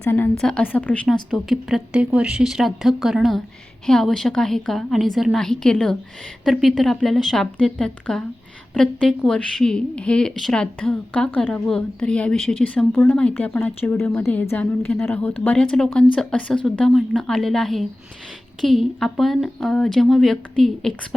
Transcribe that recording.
जणांचा असा प्रश्न असतो की प्रत्येक वर्षी श्राद्ध करणं हे आवश्यक आहे का, आणि जर नाही केलं तर पितर आपल्याला शाप देतात का? प्रत्येक वर्षी हे श्राद्ध का करावं? तर याविषयीची संपूर्ण माहिती आपण आजच्या व्हिडिओमध्ये जाणून घेणार आहोत. बऱ्याच लोकांचं असं सुद्धा म्हणणं आलेलं आहे की आपण जेव्हा व्यक्ती एक्सपायर